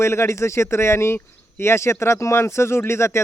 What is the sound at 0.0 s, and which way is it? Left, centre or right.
Speech, left.